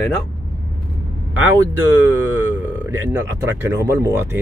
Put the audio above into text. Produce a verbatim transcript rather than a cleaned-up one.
هنا عاود، آه، لأن الأتراك كانوا هما المواطنين.